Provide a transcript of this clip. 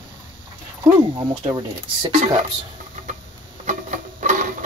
Whew, almost overdid it. 6 cups.